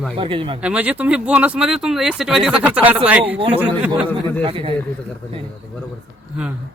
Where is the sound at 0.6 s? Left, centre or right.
Centre.